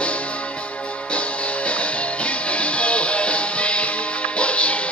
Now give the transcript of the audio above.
You can go and be what you.